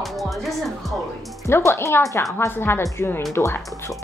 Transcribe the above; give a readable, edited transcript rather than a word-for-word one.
膜，就是很厚而已。如果硬要讲的话，是它的均匀度还不错。